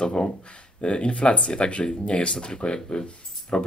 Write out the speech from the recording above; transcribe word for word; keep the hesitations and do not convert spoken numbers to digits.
inflację. Także nie jest to tylko jakby problem.